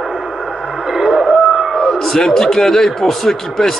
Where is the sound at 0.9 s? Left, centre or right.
Centre.